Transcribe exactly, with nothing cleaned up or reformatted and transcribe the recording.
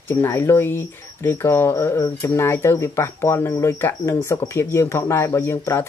ចំណាយលុយ ឬក៏ចំណាយទៅវាប៉ះពាល់នឹងលុយកាក់និងសុខភាពយើងផងដែរ បើយើងប្រើ។